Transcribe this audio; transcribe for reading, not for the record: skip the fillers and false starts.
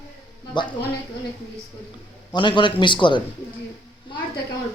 বাবাকে অনেক অনেক মিস করি। অনেক অনেক মিস করেন। জি, মার থেকে আমার।